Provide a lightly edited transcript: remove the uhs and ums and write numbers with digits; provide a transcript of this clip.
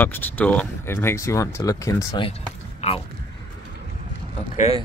Locked door. It makes you want to look inside. Ow. Okay.